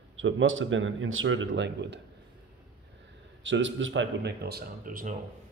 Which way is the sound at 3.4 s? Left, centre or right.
Right.